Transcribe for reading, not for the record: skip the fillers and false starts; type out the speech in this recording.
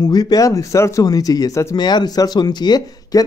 Movie पे यार research होनी चाहिए, सच में यार रिसर्च होनी चाहिए कि यार।